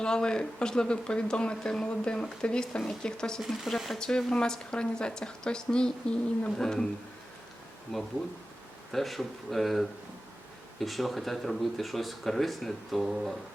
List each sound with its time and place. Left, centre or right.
0.0 s speech: centre
3.4 s speech: centre
8.9 s speech: centre